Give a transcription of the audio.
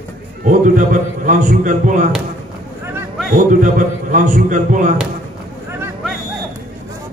Untuk dapat langsungkan bola. Untuk dapat langsungkan bola.